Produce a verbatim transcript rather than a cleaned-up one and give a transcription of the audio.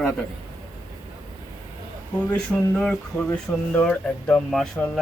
খুবই সুন্দর, খুবই সুন্দর, একদম মাশাআল্লাহ।